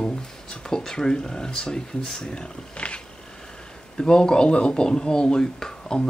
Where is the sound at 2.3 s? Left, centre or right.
Left.